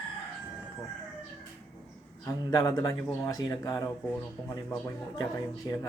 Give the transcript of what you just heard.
Po. Ang dala-dala nyo po mga sinag araw po, no, kung halimbawa may mutya kayong sinag.